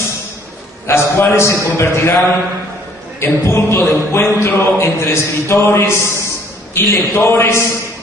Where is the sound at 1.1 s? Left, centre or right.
Left.